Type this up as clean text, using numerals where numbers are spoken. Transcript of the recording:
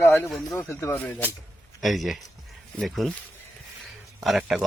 তাহলে বন্ধুরাও ফেলতে পারবে এই জালটা। এই যে দেখুন আর একটা।